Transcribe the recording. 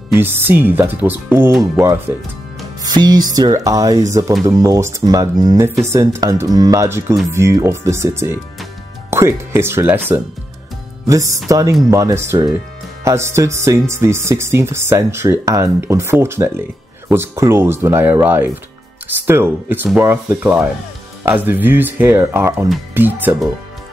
You see that it was all worth it. Feast your eyes upon the most magnificent and magical view of the city. Quick history lesson. This stunning monastery has stood since the 16th century and, unfortunately, was closed when I arrived. Still, it's worth the climb, as the views here are unbeatable.